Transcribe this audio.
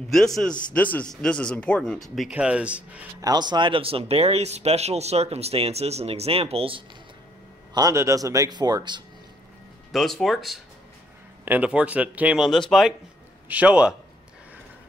This is important because outside of some very special circumstances and examples, Honda doesn't make forks. Those forks and the forks that came on this bike, Showa.